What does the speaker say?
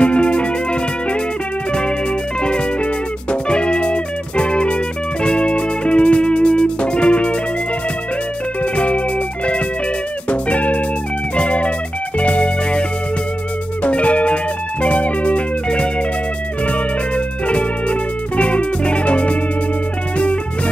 (no speech)